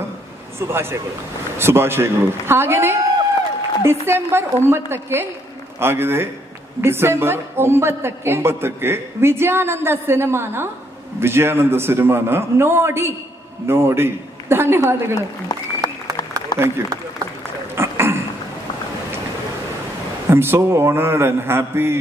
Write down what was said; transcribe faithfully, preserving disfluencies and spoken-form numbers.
ಶುಭಾಶಯಗಳು. ಶುಭಾಶಯಗಳು. ಹಾಗೇನೆ ಡಿಸೆಂಬರ್ ಒಂಬತ್ತಕ್ಕೆ ಆಗಿದೆ ಡಿಸೆಂಬರ್ ಒಂಬತ್ತಕ್ಕೆ ಒಂಬತ್ತಕ್ಕೆ ವಿಜಯಾನಂದ ಸಿನಿಮಾನ ವಿಜಯಾನಂದ ಸಿನಿಮಾನ ನೋಡಿ ನೋಡಿ. ಧನ್ಯವಾದಗಳು. Thank you. I am so honoured and happy.